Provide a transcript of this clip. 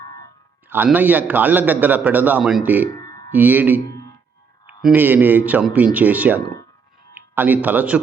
అన్నయ్య కాళ్ల దగ్గర పెడదామంటే ఏడి, నేనే చంపించేశాను అని తలచు.